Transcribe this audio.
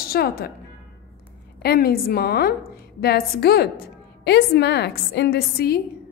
الشاطئ. Emmy's mom, that's good. Is Max in the sea?